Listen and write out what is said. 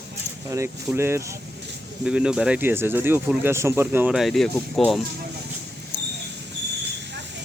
অনেক ফুলের বিভিন্ন ভ্যারাইটি আছে, যদিও ফুল গাছ সম্পর্কে আমার আইডিয়া খুব কম।